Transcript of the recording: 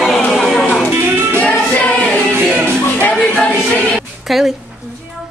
We're shaking, everybody shaking. Kylie.